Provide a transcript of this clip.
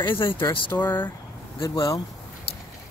There is a thrift store, Goodwill.